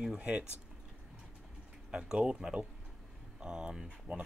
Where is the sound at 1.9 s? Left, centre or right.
Centre.